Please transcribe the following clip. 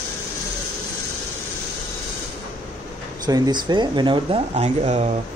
So in this way, whenever the angle